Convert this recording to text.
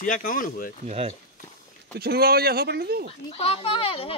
या कौन हुए? ये है। तू छुआ हो जा पर तू। पापा है।